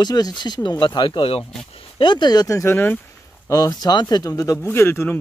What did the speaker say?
50에서 70 농가 다 할 거예요. 여튼 저는 저한테 좀 더 무게를 두는.